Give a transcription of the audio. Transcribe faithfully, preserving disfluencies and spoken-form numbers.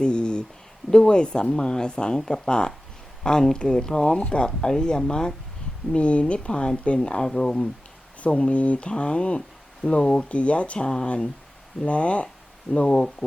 สี่ด้วยสัมมาสังกัปปะ อันเกิดพร้อมกับอริยมรรคมีนิพพานเป็นอารมณ์ ทรงมีทั้งโลกิยฌานและโลกุ